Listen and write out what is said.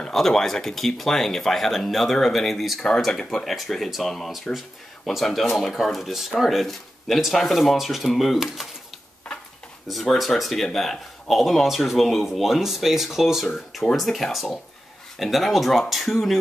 Otherwise, I could keep playing. If I had another of any of these cards, I could put extra hits on monsters. Once I'm done, all my cards are discarded. Then it's time for the monsters to move. This is where it starts to get bad. All the monsters will move one space closer towards the castle, and then I will draw 2 new